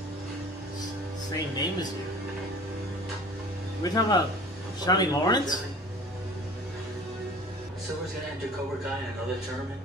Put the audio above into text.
Same name as you. We're talking about Johnny Lawrence? Silver's gonna enter Cobra Kai in another tournament.